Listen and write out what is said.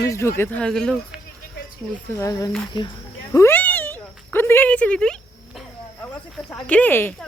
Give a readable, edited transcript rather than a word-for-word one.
ঢুকে থাকলেও বুঝতে পারবেন না কেউ। হুই, কোন দিকে গেছিলি তুই? কিরে?